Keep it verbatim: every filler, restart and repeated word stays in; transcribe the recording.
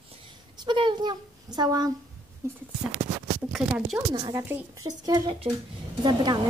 Zbrojownia cała niestety zakradziona, a raczej wszystkie rzeczy zabrane.